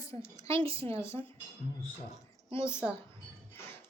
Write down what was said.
Hangisini yazdın? Musa. Musa.